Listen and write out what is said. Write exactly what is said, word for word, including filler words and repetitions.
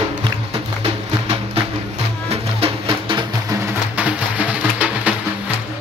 (no speech)